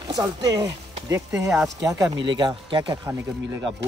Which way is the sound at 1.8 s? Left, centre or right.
Centre.